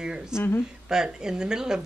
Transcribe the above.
Years. But in the middle of